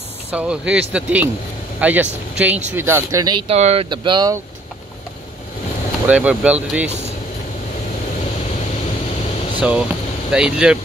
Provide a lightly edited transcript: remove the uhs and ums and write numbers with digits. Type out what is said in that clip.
So here's the thing. I just changed with the alternator, the belt, whatever belt it is. So the idler